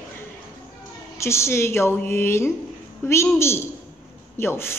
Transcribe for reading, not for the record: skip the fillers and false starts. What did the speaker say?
就是有云，windy 有。